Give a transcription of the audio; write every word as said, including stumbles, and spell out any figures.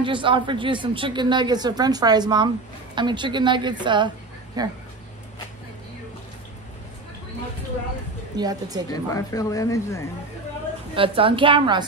I just offered you some chicken nuggets or French fries, Mom. I mean, chicken nuggets, uh, here. You have to take it, Mom. If I feel anything. That's on camera.